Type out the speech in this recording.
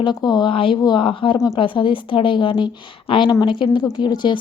ఆయువు, ఆహారము ప్రసాదిస్తాడే గాని ఆయన మనకెందుకు కీడు చేస్తాడు?